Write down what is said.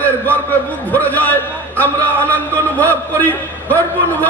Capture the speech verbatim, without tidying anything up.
গর্বে বুক ভরে যায়, আমরা আনন্দ অনুভব করি, গর্ব অনুভব।